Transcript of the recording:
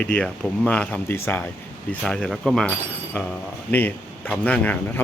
เดียผมมาทำดีไซน์ดีไซน์เสร็จแล้วก็มา นี่ทำหน้างานนะ